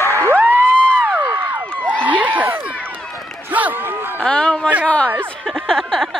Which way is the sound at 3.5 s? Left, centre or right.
Right.